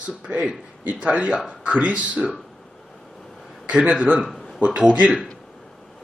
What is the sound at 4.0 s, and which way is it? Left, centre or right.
Speech, right.